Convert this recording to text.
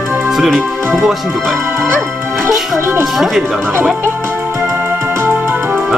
それより、ここは新居かい。うん、結構いいでしょ。綺麗だな、おい。